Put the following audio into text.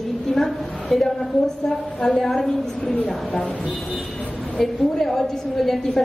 Legittima e da una corsa alle armi indiscriminata. Eppure oggi sono gli antifascisti.